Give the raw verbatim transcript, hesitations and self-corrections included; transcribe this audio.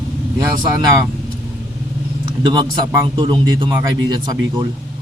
Kaya sana dumagsa pa ang tulong dito, mga kaibigan, sa Bicol.